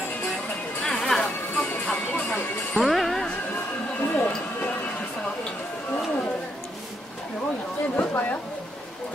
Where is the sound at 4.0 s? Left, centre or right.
Left.